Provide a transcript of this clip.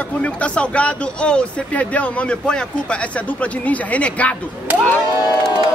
Comigo tá salgado, ou você perdeu, não me põe a culpa, essa é a dupla de ninja renegado.